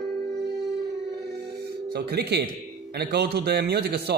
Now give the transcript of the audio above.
So click it and go to the music source.